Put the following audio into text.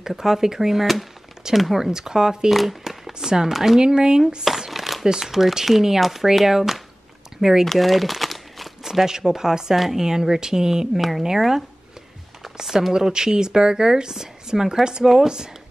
A coffee creamer, Tim Hortons coffee, some onion rings, this rotini Alfredo, very good. It's vegetable pasta and rotini marinara. Some little cheeseburgers, some Uncrustables.